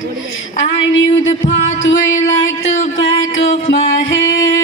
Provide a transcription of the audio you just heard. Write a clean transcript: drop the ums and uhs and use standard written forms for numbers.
I knew the pathway like the back of my hand.